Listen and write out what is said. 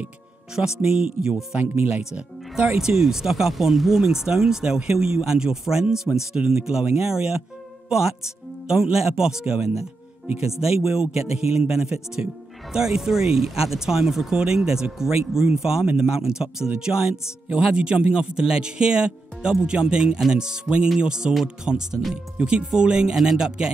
Trust me, you'll thank me later. 32, stock up on warming stones. They'll heal you and your friends when stood in the glowing area, but don't let a boss go in there, because they will get the healing benefits too. 33, at the time of recording, there's a great rune farm in the mountaintops of the Giants. It'll have you jumping off of the ledge here, double jumping, and then swinging your sword constantly. You'll keep falling and end up getting